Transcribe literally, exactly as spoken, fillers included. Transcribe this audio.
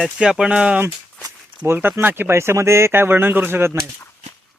त्याची आपण अं, बोलतात ना की पैशामध्ये काय वर्णन करू शकत नाही.